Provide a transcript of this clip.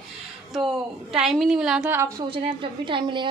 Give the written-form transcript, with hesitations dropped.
तो टाइम ही नहीं मिला था। अब सोच रहे हैं अब जब भी टाइम मिलेगा।